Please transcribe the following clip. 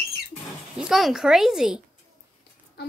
He's going crazy.